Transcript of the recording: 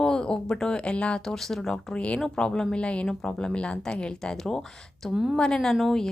ಹೋಗ್ಬಿಟ್ಟು ಎಲ್ಲ ತೋರಿಸಿದ್ರು ಡಾಕ್ಟ್ರು, ಏನೂ ಪ್ರಾಬ್ಲಮ್ ಇಲ್ಲ, ಏನೂ ಪ್ರಾಬ್ಲಮ್ ಇಲ್ಲ ಅಂತ ಹೇಳ್ತಾಯಿದ್ರು. ತುಂಬಾ ನಾನು.